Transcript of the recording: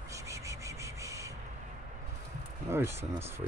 No i na swoje.